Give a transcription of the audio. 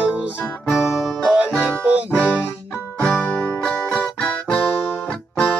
Olhe por mim.